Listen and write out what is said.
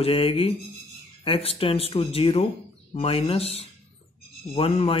जाएगी x tends to 0 minus 1।